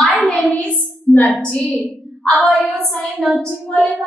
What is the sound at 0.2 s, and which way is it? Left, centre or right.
Hands, centre.